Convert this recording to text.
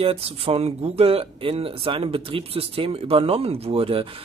Jetzt von Google in seinem Betriebssystem übernommen wurde.